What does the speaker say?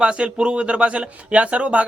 असेल, पूर्व विदर्भ असेल, या सर्व भागात.